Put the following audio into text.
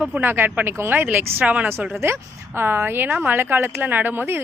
புண்ணாக்கு ஆட் பண்ணிக்கோங்க. இதில் எக்ஸ்ட்ராவாக நான் சொல்கிறது, ஏன்னா மழை காலத்தில் நடும்போது இது.